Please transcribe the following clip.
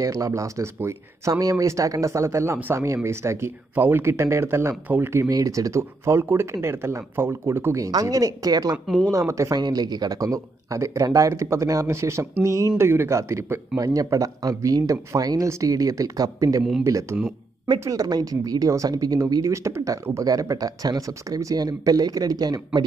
Kerala Blasters പോയി. സമയം വേസ്റ്റാക്കേണ്ട സ്ഥലത്തെല്ലാം സമയം വേസ്റ്റാക്കി. Foul കിട്ടേണ്ടയിടത്തെല്ലാം foul മേടിച്ചെടുത്തു. ഫൗൾ കൊടുക്കേണ്ടയിടത്തെല്ലാം ഫൗൾ കൊടുക്കുകയും. അങ്ങനെ കേരളം മൂന്നാമത്തെ ഫൈനലിലേക്ക് കടക്കുന്നു. അത് 2016-ന് ശേഷം നീണ്ടൊരു കാത്തിരിപ്പ്. മഞ്ഞപ്പട വീണ്ടും ഫൈനൽ സ്റ്റേഡിയത്തിൽ കപ്പിന്റെ മുമ്പിലെത്തുന്നു. മിഡ്ഫീൽഡർ 19 വീഡിയോ അവസാനിപ്പിക്കുന്നു. വീഡിയോ ഇഷ്ടപ്പെട്ടാൽ ഉപകാരപ്പെട്ട ചാനൽ സബ്സ്ക്രൈബ് ചെയ്യാനും ബെല്ലൈക്കൻ അടിക്കാനും മടി.